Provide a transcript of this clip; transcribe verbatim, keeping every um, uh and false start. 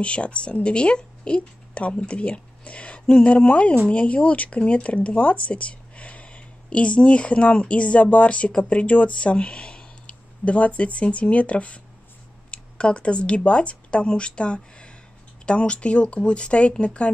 Помещаться. Две и там две. Ну, нормально, у меня елочка метр двадцать. Из них нам из-за барсика придется двадцать сантиметров как-то сгибать, потому что, потому что елка будет стоять на